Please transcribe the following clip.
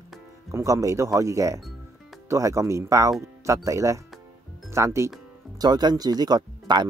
咁個味都可以嘅，都係個麵包質地呢爭啲。再跟住呢個大。